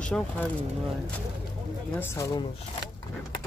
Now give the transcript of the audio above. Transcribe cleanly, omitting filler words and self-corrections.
Шам хай миёна. Ина салонаш.